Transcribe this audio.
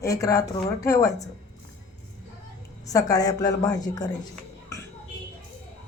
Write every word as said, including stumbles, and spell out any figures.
एक रात्रभर ठेवायचं. सकाळी आपल्याला भाजी करायची.